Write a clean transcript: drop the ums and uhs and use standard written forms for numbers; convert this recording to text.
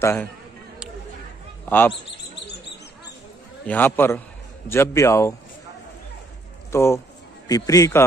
है। आप यहाँ पर जब भी आओ तो पिपरी का।